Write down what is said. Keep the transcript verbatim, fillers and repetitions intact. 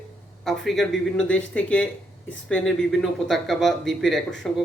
আফ্রিকার বিভিন্ন দেশ থেকে স্পেনের বিভিন্ন উপত্যকা বা দ্বীপে রেকর্ড সংখ্যক।